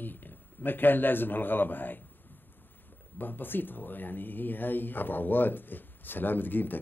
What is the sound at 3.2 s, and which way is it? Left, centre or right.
Speech, left.